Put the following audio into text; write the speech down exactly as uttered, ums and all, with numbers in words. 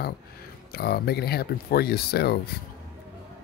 Uh, making it happen for yourself.